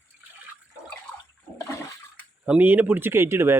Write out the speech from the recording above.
ആ മീനെ പിടിച്ച് കയറ്റിയിട്.